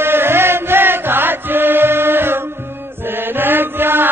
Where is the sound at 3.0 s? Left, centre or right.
Right.